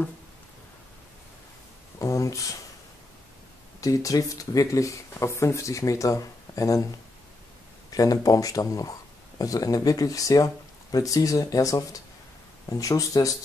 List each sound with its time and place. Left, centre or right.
2.0 s a sound: left
3.8 s speech: left
7.9 s speech: left